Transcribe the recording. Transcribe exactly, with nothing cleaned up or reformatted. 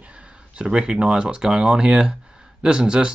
sort of recognize what's going on here. This and this.